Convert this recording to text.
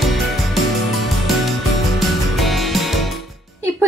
E por